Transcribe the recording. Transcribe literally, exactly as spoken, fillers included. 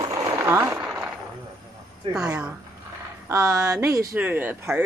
啊？大呀？啊，那个是盆儿。